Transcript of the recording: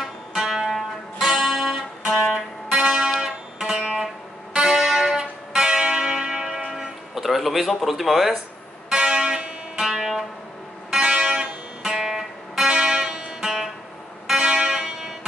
Otra vez lo mismo, por última vez.